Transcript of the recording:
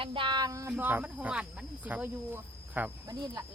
ดังๆมันบ่ ครับ มันฮ้อนมันสิบ่อยู่ ครับ บัดนี้